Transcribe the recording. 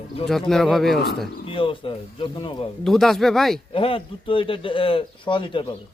যত্নের অভাবে এই অবস্থা। কি অবস্থা, যত্ন অভাবে। দুধ আসবে ভাই? হ্যাঁ, দুধ তো এটা 1.25 লিটার পাবে।